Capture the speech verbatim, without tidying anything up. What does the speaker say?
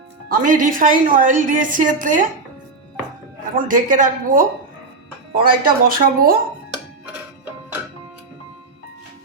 আমি refine oil দিয়েছি এতে। এখন ঢেকে রাখবো, কড়াইটা বসাবো।